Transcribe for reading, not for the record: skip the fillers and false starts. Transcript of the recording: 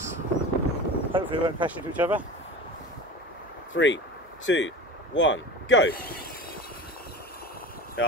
Hopefully we won't crash into each other. 3, 2, 1, go!